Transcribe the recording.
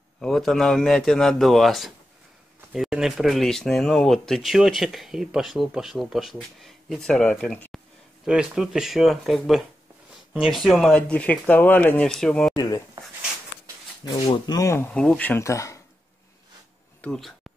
Вот она, вмятина 2. И неприличные. Ну вот тычочек, и пошло, пошло, пошло. И царапинки. То есть тут еще как бы не все мы отдефектовали, не все мы увидели. Вот, ну, в общем-то, тут.